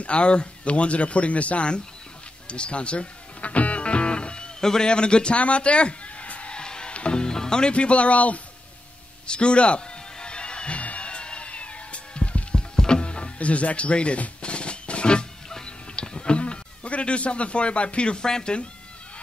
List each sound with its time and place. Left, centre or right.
0.0 s speech: left
2.4 s music: left
4.6 s a man's voice: centre
4.8 s speech: left
5.4 s a sound: left
6.5 s music: left
7.7 s speech: left
9.3 s speech: left
10.1 s music: left
10.8 s music: left
12.7 s music: left
13.4 s speech: left
14.4 s music: left
18.2 s speech: left